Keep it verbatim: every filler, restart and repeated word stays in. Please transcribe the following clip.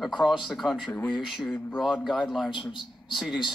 Across the country, we issued broad guidelines from C D C.